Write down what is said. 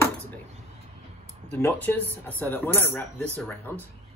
it to be. The notches are so that when I wrap this around,